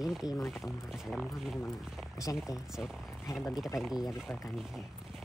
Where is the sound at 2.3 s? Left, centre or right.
Left.